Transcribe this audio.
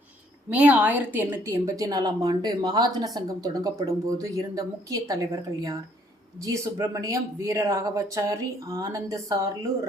மே 1884ஆம் ஆண்டு மகாஜன சங்கம் தொடங்கப்படும் போது இருந்த முக்கிய தலைவர்கள் யார்? ஜி. சுப்பிரமணியம், வீரராகவாச்சாரி, ஆனந்த சார்லு,